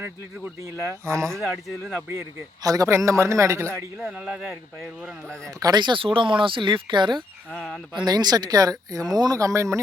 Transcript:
18 litre கொடுத்தீங்கல்ல? ஆமாம். அந்த இது அடிச்சதுலேருந்து அப்படியே இருக்குது. அதுக்கப்புறம் எந்த மருந்துமே அடிக்கல. அடிக்கல, நல்லா தான் இருக்குது. பயிர் பூரா நல்லா தான் இப்போ கடைசியாக சூடோமோனாஸ், லீஃப் கேரு, அந்த அந்த இன்செக்ட் கேர், இது மூணும் கம்பைன் பண்ணி.